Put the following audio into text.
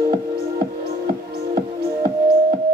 (no speech)